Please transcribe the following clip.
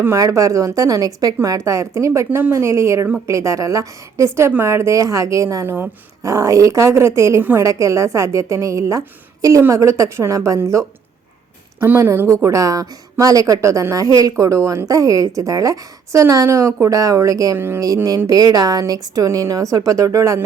ಮಾಡಬಾರ್ದು ಅಂತ ನಾನು ಎಕ್ಸ್ಪೆಕ್ಟ್ ಮಾಡ್ತಾ ಇರ್ತೀನಿ. ಬಟ್ ನಮ್ಮ ಮನೇಲಿ ಎರಡು ಮಕ್ಕಳಿದ್ದಾರಲ್ಲ, ಡಿಸ್ಟರ್ಬ್ ಮಾಡದೆ ಹಾಗೆ ನಾನು ಏಕಾಗ್ರತೆಯಲ್ಲಿ ಮಾಡೋಕ್ಕೆಲ್ಲ ಸಾಧ್ಯತೆಯೇ ಇಲ್ಲ. ಇಲ್ಲಿ ಮಗಳು ತಕ್ಷಣ ಬಂದಳು, ಅಮ್ಮ ನನಗೂ ಕೂಡ ಮಾಲೆ ಕಟ್ಟೋದನ್ನು ಹೇಳ್ಕೊಡು ಅಂತ ಹೇಳ್ತಿದ್ದಾಳೆ. ಸೊ ನಾನು ಕೂಡ ಅವಳಿಗೆ ಇನ್ನೇನು ಬೇಡ, ನೆಕ್ಸ್ಟು ನೀನು ಸ್ವಲ್ಪ ದೊಡ್ಡೋಳಾದ್ಮೇಲೆ.